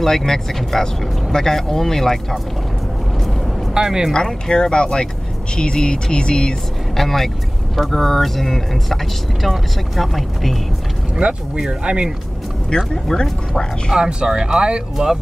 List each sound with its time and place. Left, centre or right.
0.0 s speech: centre
3.7 s speech: centre
4.5 s speech: left
7.0 s speech: centre
11.1 s speech: right
12.6 s speech: centre
13.9 s speech: centre